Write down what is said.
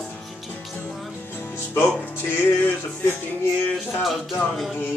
He spoke with tears of 15 years, how his dog and he.